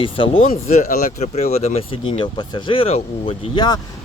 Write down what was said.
Салон з електроприводами сидіння у пасажира, у водія.